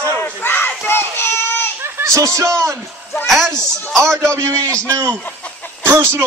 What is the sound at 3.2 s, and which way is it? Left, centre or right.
Speech, centre.